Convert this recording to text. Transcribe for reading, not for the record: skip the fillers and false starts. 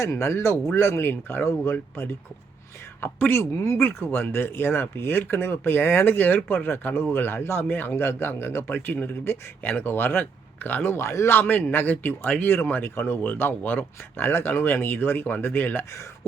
நல்ல உள்ளங்களின் கனவுகள் பலிக்கும். அப்படி உங்களுக்கு வந்து, ஏன்னா இப்போ ஏற்கனவே இப்போ எனக்கு ஏற்படுற கனவுகள் எல்லாமே அங்கங்கே அங்கங்கே பளிச்சுன்னு இருக்குது. எனக்கு வர்ற கனவு எல்லாமே நெகட்டிவ், அழியிற மாதிரி கனவுகள் தான் வரும். நல்ல கனவு எனக்கு இது வரைக்கும் வந்ததே இல்லை.